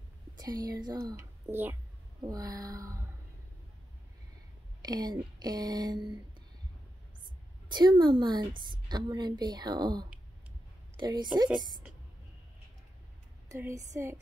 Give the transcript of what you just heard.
10 years old. Yeah. Wow. And in 2 more months, I'm gonna be how old? 36? 36.